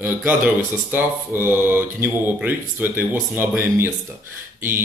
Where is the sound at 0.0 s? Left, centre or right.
Right.